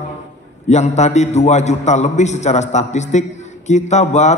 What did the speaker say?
Yang tadi 2 juta lebih secara statistik, kita baru.